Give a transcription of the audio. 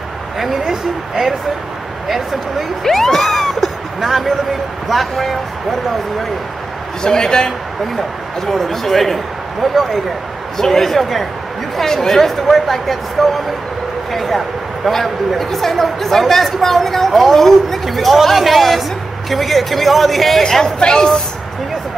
Ammunition, Addison Police, 9mm, Glock rounds. What are those in your head? This your A game? Let me know. I just want to know this your A game. What your A game? What is your game? You can't dress to work like that to score on me? Can't happen. Don't ever do that. This ain't basketball, nigga. I don't come to hoop, nigga. Can we all these hands? Can we all these hands? Fix your face. Can you get some